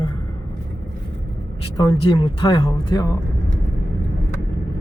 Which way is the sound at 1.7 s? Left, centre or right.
Left.